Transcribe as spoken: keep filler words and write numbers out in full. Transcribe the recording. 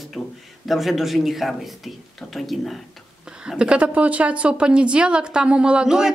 Да вже до жениха вести, то тоді на то. Так это получается, у понедельник там у молодой. Ну,